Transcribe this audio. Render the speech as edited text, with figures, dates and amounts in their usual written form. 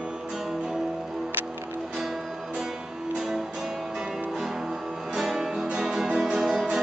(no speech)